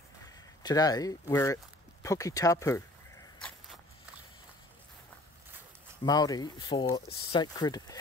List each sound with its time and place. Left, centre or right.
0.6 s speech: centre
6.0 s speech: centre